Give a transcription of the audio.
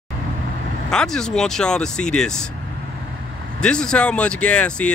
I just want y'all to see this. This is how much gas is.